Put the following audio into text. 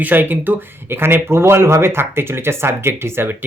বিষয় কিন্তু এখানে প্রবলভাবে থাকতে চলেছে সাবজেক্ট হিসাবে।